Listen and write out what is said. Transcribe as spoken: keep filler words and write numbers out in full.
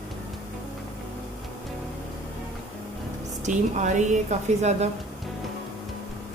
Steam आ रही है काफ़ी ज़्यादा।